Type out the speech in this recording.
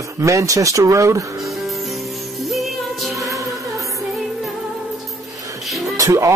Manchester Road. To all.